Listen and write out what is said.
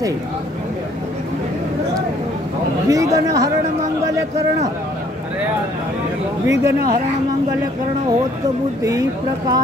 विघ्न हरण मंगल करण, विघ्न हरण मंगल करण होत बुद्धि प्रकाश।